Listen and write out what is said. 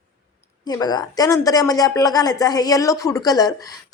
हे बघा, त्यानंतर यामध्ये आपल्याला घालायचं आहे yellow food colour.